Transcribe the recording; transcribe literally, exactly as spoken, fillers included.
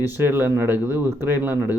இஸ்ரேலில் நடக்குது, உக்ரைனில் நடக்குது.